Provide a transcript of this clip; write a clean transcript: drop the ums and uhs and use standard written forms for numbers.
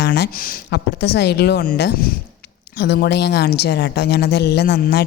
കാണാൻ. അപ്പുറത്തെ സൈഡിലും ഉണ്ട്, അതും കൂടെ ഞാൻ കാണിച്ചു തരാം കേട്ടോ. ഞാനതെല്ലാം നന്നായിട്ട്.